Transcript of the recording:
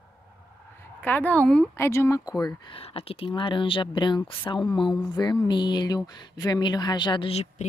Cada um é de uma cor. Aqui tem laranja, branco, salmão, vermelho, vermelho rajado de preto.